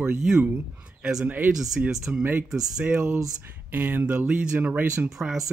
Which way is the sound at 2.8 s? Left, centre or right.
Right.